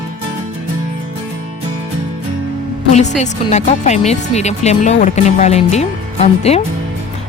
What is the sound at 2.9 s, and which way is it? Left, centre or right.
Speech, left.